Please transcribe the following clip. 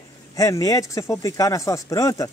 Remédio que você for aplicar nas suas plantas.